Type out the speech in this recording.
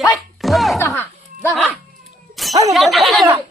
যাহা যাহা।